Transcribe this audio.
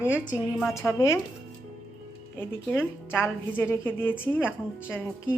চিংড়ি মাছ হবে। এদিকে চাল ভিজে রেখে দিয়েছি। এখন কি